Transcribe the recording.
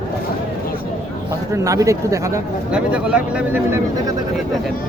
বাছুরটার নাভিটা একটু দেখা যাক। এই দেখেন।